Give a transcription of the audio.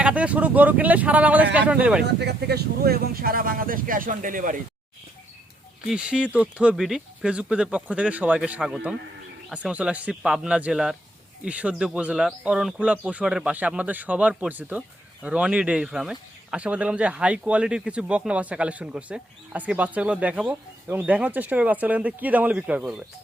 টাকা থেকে শুরু গরু কিনলে সারা বাংলাদেশ cash on delivery. টাকা থেকে শুরু এবং সারা বাংলাদেশ cash on delivery. কৃষি তথ্য বিডি ফেসবুক পেজের পক্ষ থেকে সবাইকে স্বাগতম। আজকে আমরা চলে আসছি পাবনা জেলার ঈশ্বরদী উপজেলার অরণখোলা পশুহাটের পাশে আপনাদের সবার পরিচিত রনি ডেইরি ফার্মে। আশা দেখলাম যে হাই কোয়ালিটির কিছু বকনা বাচ্চা কালেকশন করছে। আজকে বাচ্চাগুলো দেখাবো এবং দেখানোর চেষ্টা করবো বাচ্চাগুলো কিন্তু কী দাম হলে বিক্রয় করবে।